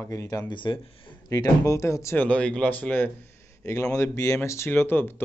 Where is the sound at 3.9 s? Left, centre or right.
Left.